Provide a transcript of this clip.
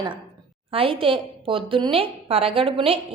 అయితే పొద్దున్నే పరగడుపునే.